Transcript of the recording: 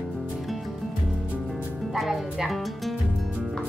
大概就是这样。